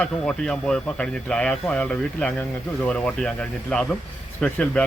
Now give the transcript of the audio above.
അയാൾക്കും വോട്ട് ചെയ്യാൻ പോയപ്പോൾ കഴിഞ്ഞിട്ടില്ല. അയാൾക്കും അയാളുടെ വീട്ടിലെ അംഗങ്ങൾക്കും ഇതുപോലെ വോട്ട് ചെയ്യാൻ കഴിഞ്ഞിട്ടില്ല. അതും സ്പെഷ്യൽ.